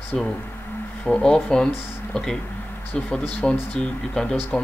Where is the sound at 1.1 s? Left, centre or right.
Centre.